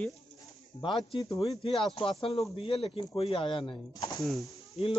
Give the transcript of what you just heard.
बातचीत हुई थी, आश्वासन लोग दिए, लेकिन कोई आया नहीं। इन।